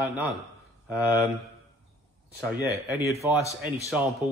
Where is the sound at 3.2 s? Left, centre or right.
Centre.